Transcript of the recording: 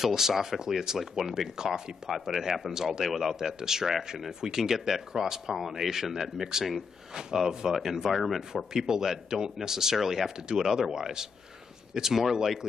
Philosophically, it's like one big coffee pot, but it happens all day without that distraction. If we can get that cross-pollination, that mixing of environment for people that don't necessarily have to do it otherwise, it's more likely.